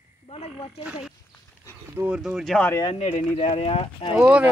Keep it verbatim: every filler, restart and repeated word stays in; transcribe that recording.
दूर दूर जा रहा, नेड़े नहीं रह रहा।